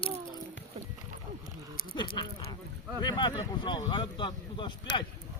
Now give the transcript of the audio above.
3 метри, пожалуй, а тут аж 5.